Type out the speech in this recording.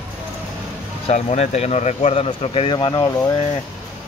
Salmonete que nos recuerda a nuestro querido Manolo, ¿eh?